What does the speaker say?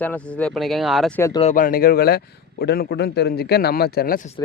சேனலை சப்ஸ்கிரைப் பண்ணிக்கோங்க. அரசியல் தொடர்பான நிகழ்வுகளை உடனுக்குடன் தெரிஞ்சுக்க நம்ம சேனலை சப்ஸ்கிரைப்.